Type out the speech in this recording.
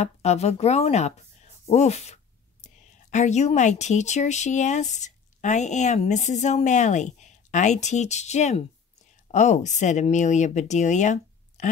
Of a grown-up. Oof! Are you my teacher? She asked. I am, Mrs. O'Malley. I teach gym. Oh, said Amelia Bedelia.